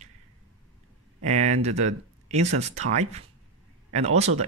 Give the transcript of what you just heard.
and the instance type, and also the